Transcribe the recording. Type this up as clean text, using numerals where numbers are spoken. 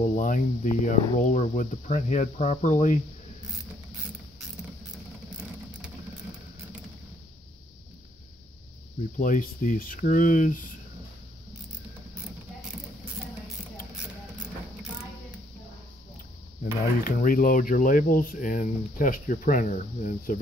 Align the roller with the printhead properly. Replace these screws. And now you can reload your labels and test your printer. And it's a